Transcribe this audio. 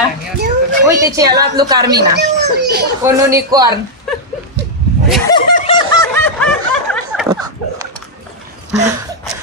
Uite ce i-a luat lui Carmina. Un unicorn.